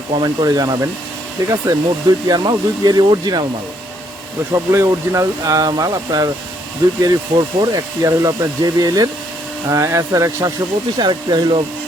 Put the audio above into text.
Comment করে জানাবেন, ঠিক আছে? মোট দুই পেয়ার মাল, দুই পেয়ারই অরিজিনাল মাল, তো সবগুলোই অরিজিনাল মাল। আপনার দুই পেয়ারই 4-4, এক পেয়ার হলো আপনার JBL এর SRX 725, আরেক পেয়ার হলো